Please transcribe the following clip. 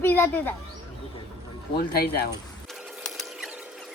Pizza તે તાર. ફૂલ થઈ જાય.